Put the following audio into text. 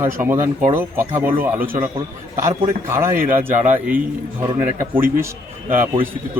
হয় সমাধান করো, কথা বলো, আলোচনা করো। তারপরে কারা এরা যারা এই ধরনের একটা পরিবেশ পরিস্থিতি।